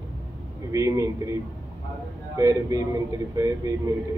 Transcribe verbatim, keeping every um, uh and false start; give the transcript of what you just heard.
ویہہ منتری، فیر ویہہ منتری، فیر ویہہ منتری۔